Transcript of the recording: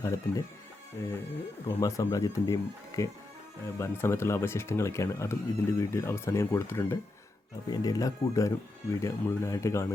കാലത്തിന്റെ റോമാ സാമ്രാജ്യത്തിന്റെയും ഒക്കെ ഭരണസമയത്തുള്ള അവശിഷ്ടങ്ങളൊക്കെയാണ്. അതും ഇതിന്റെ വീഡിയോ അവസാനം ഞാൻ കൊടുത്തിട്ടുണ്ട്. അപ്പോൾ എന്റെ എല്ലാ കൂട്ടുകാരും വീഡിയോ മുഴുവനായിട്ട് കാണുക.